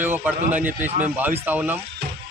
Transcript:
ఉపయోగపడుతుందని చెప్పేసి మేము భావిస్తూ ఉన్నాం.